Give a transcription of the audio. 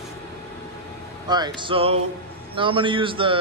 All right, so now I'm gonna use the